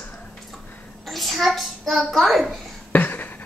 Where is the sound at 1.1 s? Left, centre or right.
Centre.